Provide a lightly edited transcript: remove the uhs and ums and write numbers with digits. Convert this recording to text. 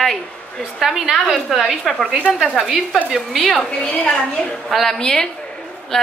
Ay, está minado esto de avispas. ¿Por qué hay tantas avispas, Dios mío? Porque vienen a la miel. A la miel.